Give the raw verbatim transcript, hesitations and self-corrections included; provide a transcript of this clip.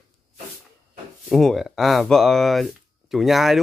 Ui, à vợ chủ nhà này đúng.